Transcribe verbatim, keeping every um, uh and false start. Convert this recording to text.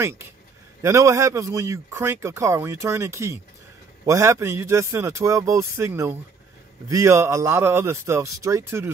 Crank. Y'all know what happens when you crank a car, when you turn the key? What happens, you just send a twelve volt signal via a lot of other stuff straight to the